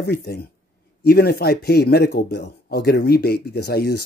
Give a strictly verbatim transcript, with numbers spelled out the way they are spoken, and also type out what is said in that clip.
Everything. Even if I pay medical bill, I'll get a rebate because I use.